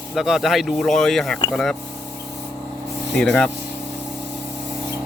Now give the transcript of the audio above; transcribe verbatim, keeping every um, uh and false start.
แล้วก็จะให้ดูรอยหักนะครับ นี่นะครับ